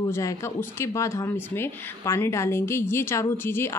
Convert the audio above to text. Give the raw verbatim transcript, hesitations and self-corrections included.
हो जाएगा। उसके बाद हम इसमें पानी डालेंगे। ये चारों चीज़ें।